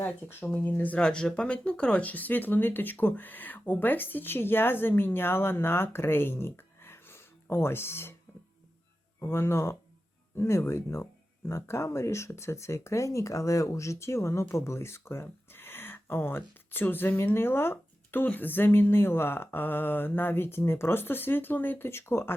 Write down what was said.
Якщо мені не зраджує пам'ять. Ну, коротше, світлу ниточку у бекстічі я заміняла на крейнік. Ось, воно не видно на камері, що це цей крейнік, але у житті воно поблискує. От, цю замінила. Тут замінила навіть не просто світлу ниточку, а